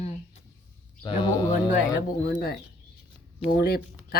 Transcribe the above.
ระบุเงินด้วย ระบุเงินด้วย วงเล็บ